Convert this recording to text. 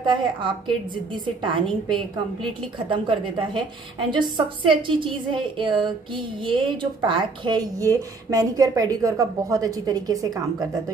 है आपके जिद्दी से टैनिंग पे कम्प्लीटली ख़त्म कर देता है। एंड जो सबसे अच्छी चीज़ है कि ये जो पैक है ये मैनिक्योर पेडिक्योर का बहुत अच्छी तरीके से काम करता है। तो।